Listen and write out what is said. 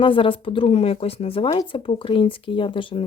Вона зараз по-другому якось називається по-українськи, я навіть не